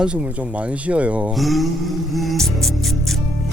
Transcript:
한숨을 좀 많이 쉬어요.